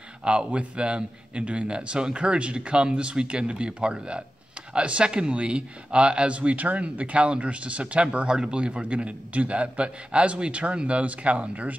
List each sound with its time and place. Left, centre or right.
0.2 s a man's voice: right
8.3 s a man's voice: right